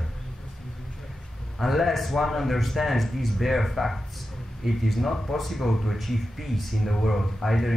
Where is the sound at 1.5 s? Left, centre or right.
Centre.